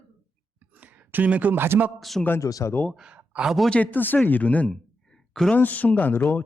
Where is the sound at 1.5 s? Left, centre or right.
Right.